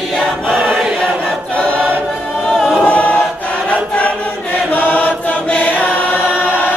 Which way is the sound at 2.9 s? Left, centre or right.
Left.